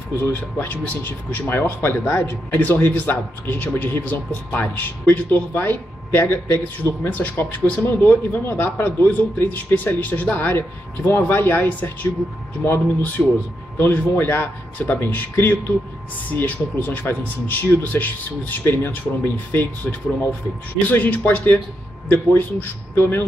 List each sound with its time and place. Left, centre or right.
0.6 s speech: left
13.2 s a man's voice: centre
13.7 s speech: left